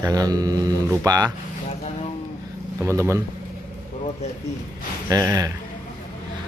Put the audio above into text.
Jangan lupa teman-teman. Purwodadi.